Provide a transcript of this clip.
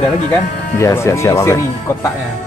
Ada lagi kan? Ya, siap, siap, seri kotaknya.